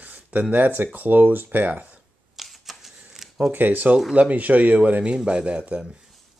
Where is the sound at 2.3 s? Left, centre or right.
Centre.